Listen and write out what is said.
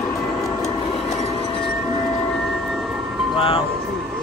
Wow.